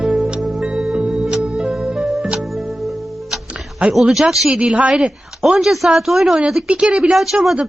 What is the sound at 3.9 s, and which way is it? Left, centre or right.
Speech, centre.